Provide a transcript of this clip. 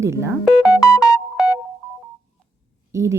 ಇಲ್ಲ. ಈ.